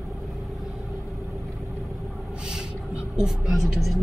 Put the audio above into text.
Mal aufpassen, dass ich